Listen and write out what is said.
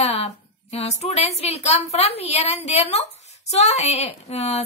Students will come from here and there, no? So